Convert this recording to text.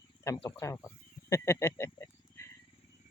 ทำกับข้าวก่อน